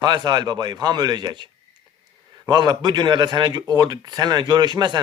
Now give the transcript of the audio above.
Hay Sahil Babayev, hamı öləcək. Vallahi bu dünyada sənə orada sənlə görüşməsən.